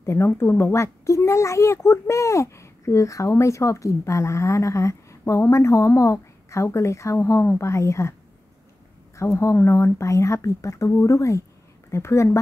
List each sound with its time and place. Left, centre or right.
0.0 s speech: left
9.1 s speech: left